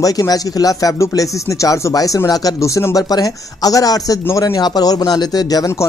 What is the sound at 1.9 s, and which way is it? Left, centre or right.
A man's voice, left.